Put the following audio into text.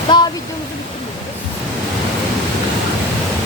Daha videomuzu bitirmiyoruz.